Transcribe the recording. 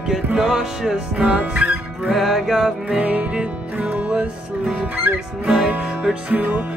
Get nauseous, not to brag, I've made it through a sleepless night or two.